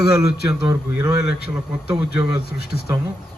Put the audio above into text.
ఉద్యోగాలు వచ్చేంత వరకు 20 లక్షల కొత్త ఉద్యోగాలు సృష్టిస్తాము.